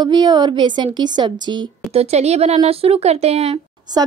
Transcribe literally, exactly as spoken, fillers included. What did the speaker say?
गोभी और बेसन की सब्जी। तो चलिए बनाना शुरू करते हैं। सब।